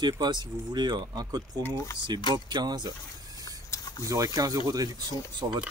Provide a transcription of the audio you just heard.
N'hésitez pas, si vous voulez un code promo, c'est BOB15. Vous aurez 15 € de réduction sur votre